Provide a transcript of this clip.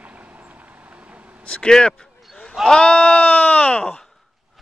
Skip. Oh!